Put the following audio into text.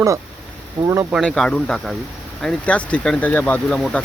पूर्णपणे काढून टाकावी आणि त्याच ठिकाणी त्याच्या बाजूला मोठा.